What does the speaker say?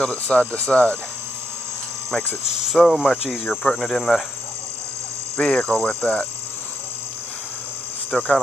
Tilt it side to side. Makes it so much easier putting it in the vehicle with that. Still kind